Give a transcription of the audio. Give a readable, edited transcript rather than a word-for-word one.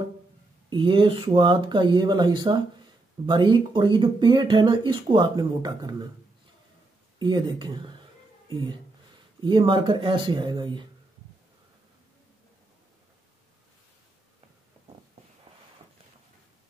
ये स्वाद का ये वाला हिस्सा बारीक, और ये जो पेट है ना इसको आपने मोटा करना है। ये देखें, ये मार्कर ऐसे आएगा। ये।